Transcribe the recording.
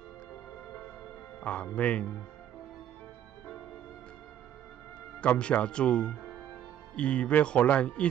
阿们。感谢主，伊欲予咱一。